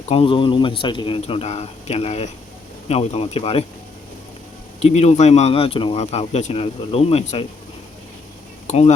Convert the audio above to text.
အကောင်းဆုံးလုံးမိုင် site တွေနဲ့ကျွန်တော်ဒါပြန်လာမျှဝေသွားမှာဖြစ်ပါတယ်ဒီဗီဒီယိုဖိုင်မှာကကျွန်တော်ကဘာပြချင်လဲဆိုတော့လုံးမိုင် site ကောင်း။